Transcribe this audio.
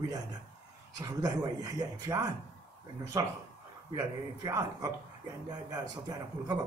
الولادة. صرخة الولادة هي انفعال، لأنه صرخة ولادة انفعال غضب، يعني لا أستطيع أن أقول غضب.